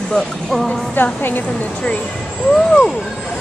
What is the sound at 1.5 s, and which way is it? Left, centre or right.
Speech, left.